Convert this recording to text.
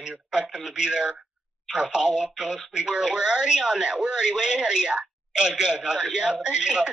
You expect them to be there for a follow-up dose? We're already on that. We're already way ahead of you. Good, good. Yep.